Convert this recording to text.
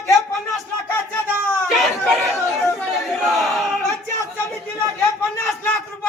घे 50 लाखाचा दान. पंचायत समितीला घे 50 लाख रुपये.